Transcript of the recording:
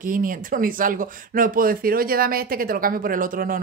Aquí ni entro ni salgo. No puedo decir, oye, dame este que te lo cambio por el otro. No,